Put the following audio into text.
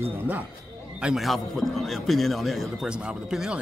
On that. I might have an opinion on it, the other person might have an opinion on it.